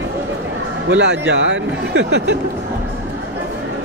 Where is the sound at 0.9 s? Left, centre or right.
Right.